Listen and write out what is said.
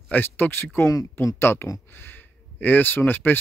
Aestoxicon punctatum. Es una especie